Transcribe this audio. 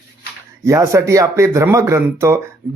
यासाठी आपले धर्मग्रंथ.